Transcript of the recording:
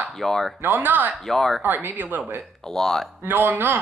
You are. No, I'm not. You are. All right, maybe a little bit. A lot. No, I'm not.